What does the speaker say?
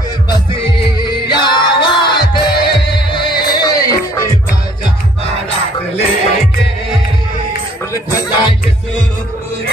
बसिया बाजा बारात लेके भला यीशु।